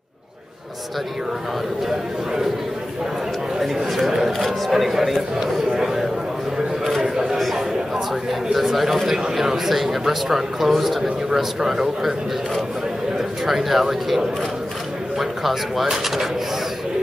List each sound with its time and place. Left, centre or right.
3.7 s speech: centre
4.6 s speech: centre
5.1 s a man's voice: centre
7.0 s a sound: centre
9.0 s speech: centre
13.5 s speech: centre